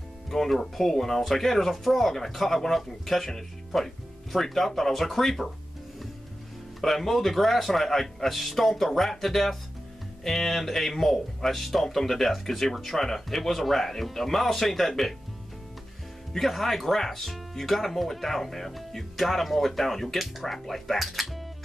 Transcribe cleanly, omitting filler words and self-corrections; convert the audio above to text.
Going to her pool, and I was like, hey, there's a frog, and I went up and catching it. She probably freaked out, thought I was a creeper. But I mowed the grass, and I stomped a rat to death and a mole. I stomped them to death because they were trying to, it was a rat. A mouse ain't that big. You got high grass, you gotta mow it down, man. You gotta mow it down. You'll get crap like that.